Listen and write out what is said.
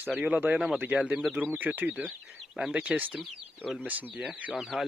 Yola dayanamadı. Geldiğimde durumu kötüydü. Ben de kestim ölmesin diye. Şu an hala.